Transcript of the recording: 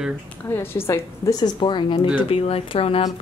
Oh yeah, she's like, this is boring. I need to be thrown out of